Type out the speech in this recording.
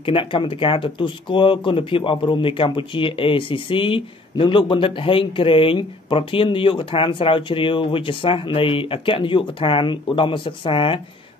គណៈកម្មាធិការទទួលស្គាល់គុណភាពអប់រំនៃកម្ពុជា ACC និងលោកបណ្ឌិតហេងក្រែង ប្រធាននាយកដ្ឋានស្រាវជ្រាវវិទ្យាសាស្ត្រនៃអគ្គនាយកដ្ឋានឧត្តមសិក្សា។